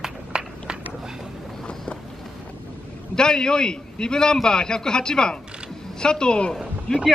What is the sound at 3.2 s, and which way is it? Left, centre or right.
A man's voice, left.